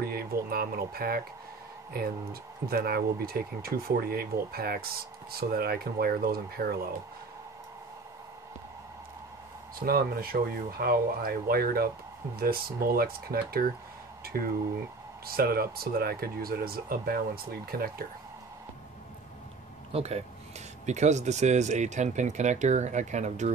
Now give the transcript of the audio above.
48 volt nominal pack, and then I will be taking two 48 volt packs so that I can wire those in parallel. So now I'm going to show you how I wired up this Molex connector to set it up so that I could use it as a balance lead connector. Okay, because this is a 10-pin connector, I kind of drew